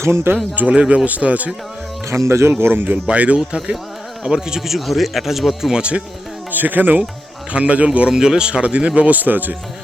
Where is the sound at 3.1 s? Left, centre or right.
Right; by 5.7 s centre.